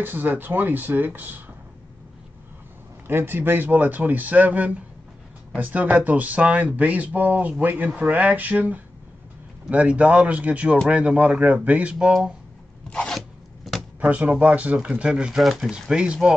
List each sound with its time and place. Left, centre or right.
0.0 s speech: right
3.1 s speech: right; by 12.4 s centre
12.9 s zipper: centre
13.7 s drawer open or close: centre
14.0 s speech: centre
15.7 s speech: centre